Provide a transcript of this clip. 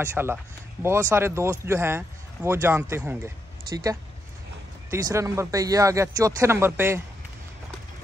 माशाल्लाह बहुत सारे दोस्त जो हैं वो जानते होंगे, ठीक है। तीसरे नंबर पे ये आ गया। चौथे नंबर पे।